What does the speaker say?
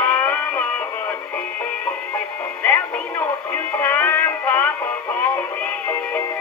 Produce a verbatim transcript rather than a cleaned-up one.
Mama, but she. There'll be no two-time papa for me.